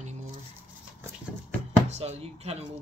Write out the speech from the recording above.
Anymore. So you kind of move.